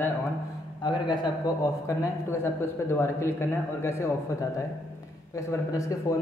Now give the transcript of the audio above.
है ऑन। अगर गैस आपको ऑफ करना है तो गैस आपको इस पर दोबारा क्लिक करना है और गैस ऑफ हो जाता है। तो गैस वन प्लस के फ़ोन।